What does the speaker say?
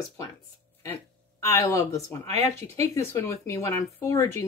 Plants. And I love this one. I actually take this one with me when I'm foraging.